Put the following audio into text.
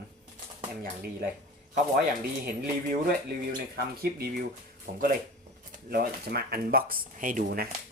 แอมอย่างดีเลย เขาบอกว่าอย่างดีเห็นรีวิวด้วยรีวิวในคำคลิปรีวิว ผมก็เลย เราจะมา unbox ให้ดูนะ